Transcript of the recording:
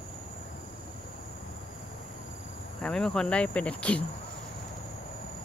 แต่ไม่มีคนได้ไปเด็ดกิน